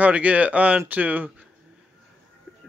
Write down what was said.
How to get onto.